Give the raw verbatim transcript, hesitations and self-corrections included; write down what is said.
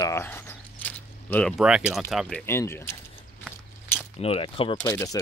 Uh, little bracket on top of the engine. You know that cover plate that says